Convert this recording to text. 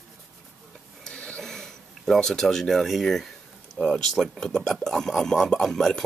It also tells you down here, just like put the.